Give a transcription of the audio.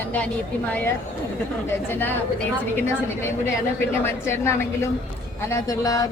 എന്റെ അനിയത്തിമായ രചന അഭിനയിച്ചിരിക്കുന്ന സിനിമയും കൂടിയാണ്. പിന്നെ മനുഷ്യനാണെങ്കിലും അതിനകത്തുള്ള.